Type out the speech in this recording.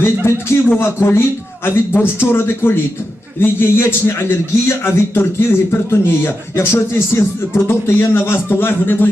Від битків бува коліт, а від борщу радикуліт. Від яєчні алергія, а від тортів гіпертонія. Якщо ці всі продукти є на вас столах, вони будуть.